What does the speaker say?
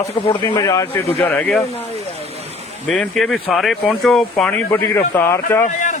10 کو فٹ دی مزاج تے دوجا رہ گیا۔ بینتی ہے وی سارے پہنچو، پانی بڑی رفتار چ آ۔